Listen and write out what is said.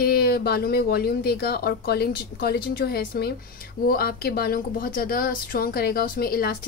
बालों में वॉल्यूम देगा और कोलेजन जो है इसमें वो आपके बालों को बहुत ज़्यादा स्ट्रॉन्ग करेगा, उसमें।